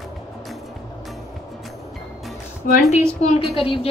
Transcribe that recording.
1 teaspoon के करीब।